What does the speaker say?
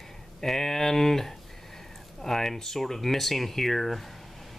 And I'm sort of missing here.